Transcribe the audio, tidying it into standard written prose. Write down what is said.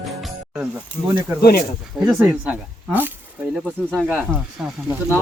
2 acre. 2 एकराचा. ह्याच्या सहित. सांगा. हा. पहिल्यापासून सांगा. हा, सांगा, सांगा. तुमचं नाव.